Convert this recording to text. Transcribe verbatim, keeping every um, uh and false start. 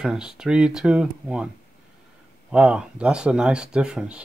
Three, two, one. Wow, that's a nice difference.